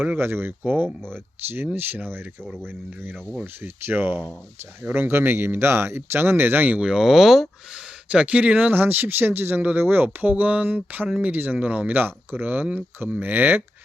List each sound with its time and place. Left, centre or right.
0.2 s speech: right
3.4 s speech: right
6.7 s speech: centre
8.1 s speech: right
10.2 s speech: right